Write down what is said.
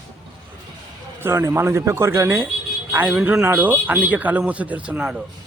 చూడండి, మనం చెప్పే కోరికలని ఆయన వింటున్నాడు, అందుకే కళ్ళు మూసి తెరుస్తున్నాడు.